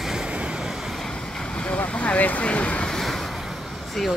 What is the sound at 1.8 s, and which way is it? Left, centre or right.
Speech, left.